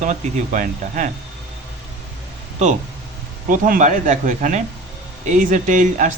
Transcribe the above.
আমার তৃতীয় কয়েনটা। হ্যাঁ, তো প্রথমবারে দেখো এখানে এই যে টেইল আসছে।